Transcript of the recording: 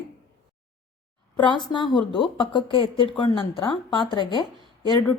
ಪ್ರಾನ್ಸ್ನ ಹುರಿದು ಪಕ್ಕಕ್ಕೆ ಎತ್ತಿಟ್ಕೊಂಡ ನಂತರ ಪಾತ್ರೆಗೆ 2.